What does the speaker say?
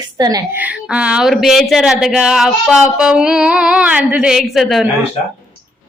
ರೇಗಿಸ್ತಾನೆ. ಅವ್ರು ಬೇಜಾರಾದಾಗ ಅಪ್ಪ ಅಪ್ಪ ಹ್ಞೂ ಅಂತ ರೇಗ್ಸೋದವನು. ಇಷ್ಟ.